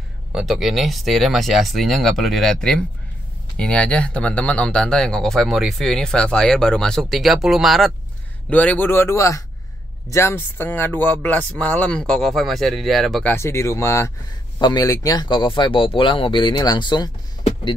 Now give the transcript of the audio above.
Untuk ini setirnya masih aslinya, nggak perlu diretrim. Ini aja teman-teman, Om Tante yang Koko Fai mau review ini Vellfire baru masuk 30 Maret 2022 jam 11:30 malam. Koko Fai masih ada di daerah Bekasi di rumah pemiliknya. Koko Fai bawa pulang mobil ini langsung di.